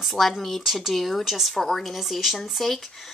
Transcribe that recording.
Led me to do just for organization's sake.